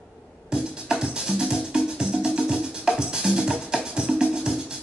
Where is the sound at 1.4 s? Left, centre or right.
Centre.